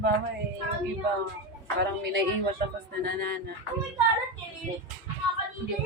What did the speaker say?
Bawa eh, yung iba, parang may naiiwan tapos nananana. Hindi.